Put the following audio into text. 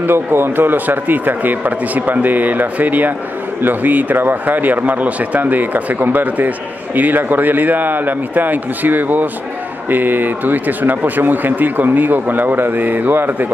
Con todos los artistas que participan de la feria, los vi trabajar y armar los stands de Café con Bertes y vi la cordialidad, la amistad, inclusive vos tuviste un apoyo muy gentil conmigo con la obra de Duarte.